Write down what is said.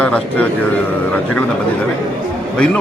ರಾಷ್ಟ್ರ ರಾಜ್ಯಗಳಿಂದ ಬಂದಿದ್ದಾವೆ. ಇನ್ನೂ.